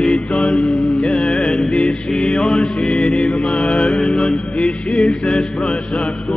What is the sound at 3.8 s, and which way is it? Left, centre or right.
Mantra, centre.